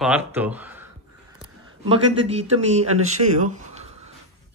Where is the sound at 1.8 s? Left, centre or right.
Right.